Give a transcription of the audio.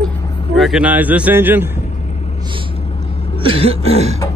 Recognize this engine?